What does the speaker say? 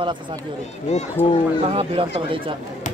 छ साथीहरू। ओहो। महाभिडन्त हुँदैछ।